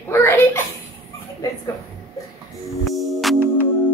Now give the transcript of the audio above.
We're ready. Let's go.